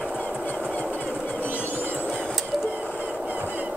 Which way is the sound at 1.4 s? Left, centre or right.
Left.